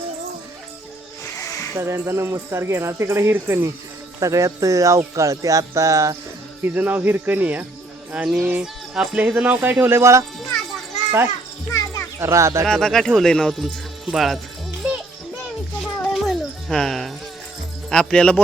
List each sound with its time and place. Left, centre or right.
1.7 s speech: right
6.6 s speech: right
8.1 s speech: centre
8.4 s speech: right
10.0 s speech: right
11.7 s music: left
12.2 s speech: right
12.6 s speech: centre
14.8 s music: centre
17.8 s speech: centre